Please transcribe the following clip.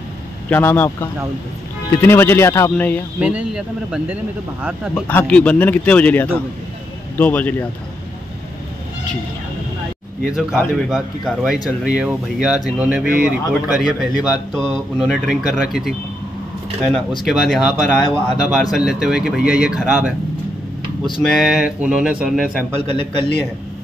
क्या नाम है आपका? राहुल। कितने बजे लिया था आपने ये? मैंने नहीं लिया था, मेरे बंदे ने, मैं तो बाहर था। हाँ, कि बंदे ने कितने बजे लिया था? 2 बजे। 2 बजे लिया था। ठीक है। ये जो खाद्य विभाग की कार्रवाई चल रही है, वो भैया जिन्होंने भी रिपोर्ट करी है, पहली बात तो उन्होंने ड्रिंक कर रखी थी, है ना। उसके बाद यहाँ पर आए वो आधा पार्सल लेते हुए कि भैया ये ख़राब है, उसमें उन्होंने सर ने सैंपल कलेक्ट कर लिए हैं।